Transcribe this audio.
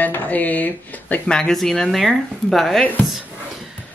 A like magazine in there, but